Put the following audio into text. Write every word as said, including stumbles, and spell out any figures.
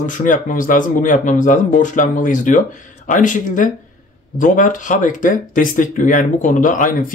Şunu yapmamız lazım, bunu yapmamız lazım, borçlanmalıyız diyor. Aynı şekilde Robert Habeck de destekliyor. Yani bu konuda aynı.